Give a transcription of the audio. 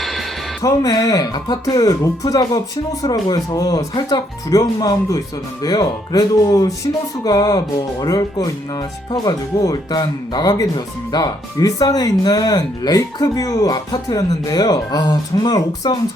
처음에 아파트 로프 작업 신호수라고 해서 살짝 두려운 마음도 있었는데요. 그래도 신호수가 뭐 어려울 거 있나 싶어가지고 일단 나가게 되었습니다. 일산에 있는 레이크뷰 아파트였는데요. 아, 정말 옥상